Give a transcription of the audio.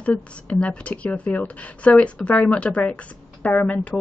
Methods in their particular field. So it's very much a very experimental